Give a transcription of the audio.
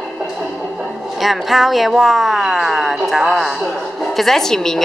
有人拋嘢，哇！走啊！其實喺前面嘅。